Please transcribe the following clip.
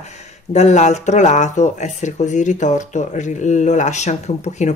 Dall'altro lato, essere così ritorto lo lascia anche un pochino.